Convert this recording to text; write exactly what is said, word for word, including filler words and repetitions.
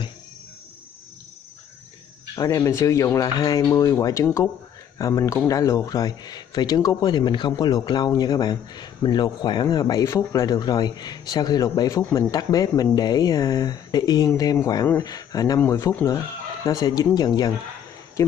Ở đây mình sử dụng là hai mươi quả trứng cút, à, mình cũng đã luộc rồi. Về trứng cút thì mình không có luộc lâu nha các bạn, mình luộc khoảng bảy phút là được rồi. Sau khi luộc bảy phút mình tắt bếp, mình để, để yên thêm khoảng năm mười phút nữa, nó sẽ chín dần dần. Chứ